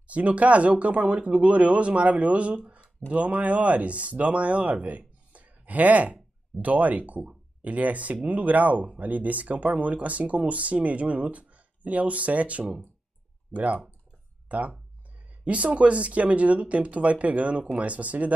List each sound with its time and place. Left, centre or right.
0.0 s speech: right
13.5 s speech: centre
14.5 s speech: right